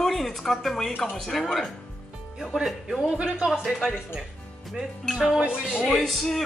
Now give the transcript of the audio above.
料理に使ってもいいかもしれん、これ。いや、これヨーグルトが正解ですね。めっちゃ美味しい。美味しい。